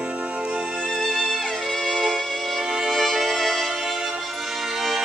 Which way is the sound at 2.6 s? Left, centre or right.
Centre.